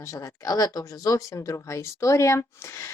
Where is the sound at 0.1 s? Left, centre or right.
Left.